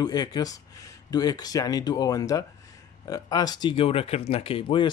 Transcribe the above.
2x، 2x یعنی دوو ئەوەندە ئاستی گەورەکردنەکەی. بۆیە.